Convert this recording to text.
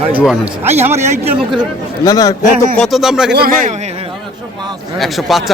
জোয়ান হয়েছে। আই আমার এই লোকের। না না, কত কত দাম রাখেছেন ভাই? 105।